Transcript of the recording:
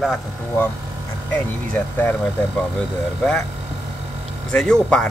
Láthatóan hát ennyi vizet termelt ebbe a vödörbe. Ez egy jó pár.